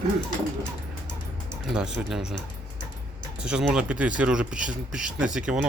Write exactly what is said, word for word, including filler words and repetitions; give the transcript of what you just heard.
Да, сьогодні вже. Це зараз можна піти, Сірий вже підсчитне, скільки воно.